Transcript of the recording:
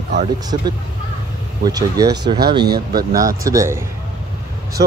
Art exhibit, which I guess they're having it, but not today. So